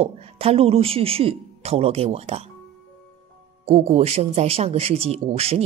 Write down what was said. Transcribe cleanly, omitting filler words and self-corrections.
他陆陆续续透露给我的。姑姑生在上个世纪50年。